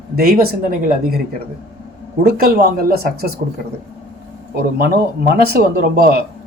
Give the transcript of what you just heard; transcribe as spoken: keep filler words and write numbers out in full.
தெய்வ சிந்தனைகள் அதிகரிக்கிறது, குடுக்கல் வாங்கல்ல சக்ஸஸ் கொடுக்கறது, ஒரு மனோ மனசு வந்து ரொம்ப.